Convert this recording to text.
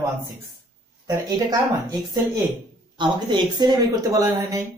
16। তাহলে এটা কার মান? XLA। আমাকে তো XLA বের করতে বলা হয় নাই।